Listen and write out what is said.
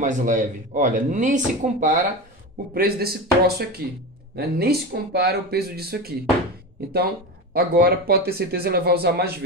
Mais leve. Olha, nem se compara o preço desse troço aqui, né? Nem se compara o peso disso aqui. Então, agora pode ter certeza ela vai usar mais vezes.